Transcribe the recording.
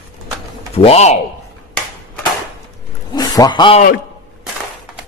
Wow. Fahal.